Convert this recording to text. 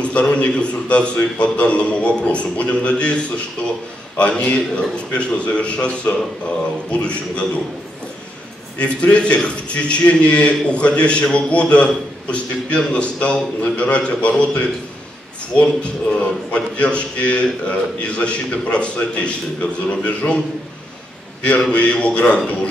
Двусторонние консультации по данному вопросу. Будем надеяться, что они успешно завершатся в будущем году. И в-третьих, в течение уходящего года постепенно стал набирать обороты фонд поддержки и защиты прав соотечественников за рубежом. Первые его гранты уже.